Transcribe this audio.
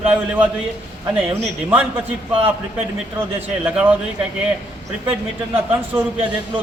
લેવા જોઈએ અને એમની ડિમાન્ડ પછી આ પ્રીપેડ મીટરો જે છે એ લગાડવા જોઈએ, કારણ કે પ્રીપેડ મીટરના 300 રૂપિયા જેટલો.